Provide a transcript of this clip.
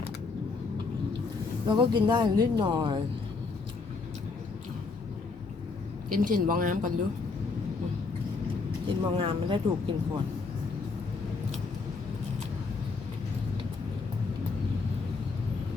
เราก็กินได้นิดหน่อย กินชิ้นบ่งามก่อนดู ชิ้นบ่งามมันได้ถูกกินก่อน